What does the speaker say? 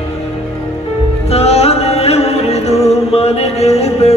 ತಾನೇ ಉರಿದು ಮನೆಗೆ.